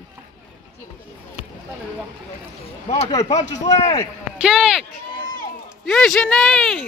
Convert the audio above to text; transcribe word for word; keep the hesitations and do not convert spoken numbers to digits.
Marco, punch his leg! Kick! Use your knee!